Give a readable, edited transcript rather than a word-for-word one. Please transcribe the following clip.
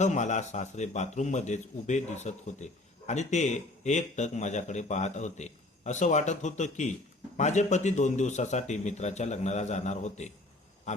मला सासरे बाथरूममध्येच उभे दिसत होते आणि ते एकटक माझ्याकडे पाहत होते. असं वाटत होतं की माझे पती 2 दिवसासाठी मित्राच्या लग्नाला जाणार होते.